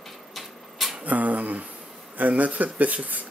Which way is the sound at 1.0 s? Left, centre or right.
Right.